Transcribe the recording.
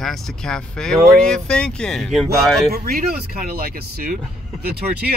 Fantastic Cafe. No, what are you thinking? You can buy a burrito is kind of like a suit. The tortilla.